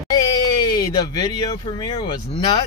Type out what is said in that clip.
Hey, the video premiere was nuts.